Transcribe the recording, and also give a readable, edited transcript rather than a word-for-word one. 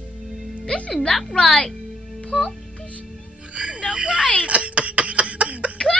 This is not right. Pop. Not right.